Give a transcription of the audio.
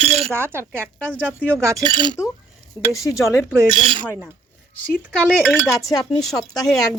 গাছ, আর ক্যাকটাস জাতীয় গাছে কিন্তু বেশি জলের প্রয়োজন হয় না। শীতকালে এই গাছে আপনি সপ্তাহে এক